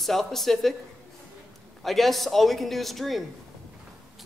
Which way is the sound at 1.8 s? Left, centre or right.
Centre.